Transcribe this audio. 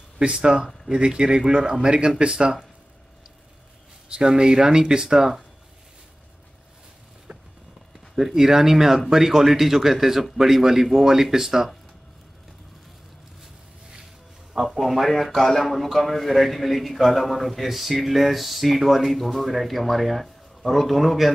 पिस्ता, ये देखिए रेगुलर अमेरिकन पिस्ता, उसके बाद में ईरानी पिस्ता, फिर ईरानी में अकबरी क्वालिटी जो कहते हैं, जो बड़ी वाली, वो वाली पिस्ता। आपको हमारे यहाँ काला मनुका में वैरायटी मिलेगी। काला मनुके सीडलेस, सीड वाली दोनों वैरायटी हमारे यहाँ है और वो दोनों के।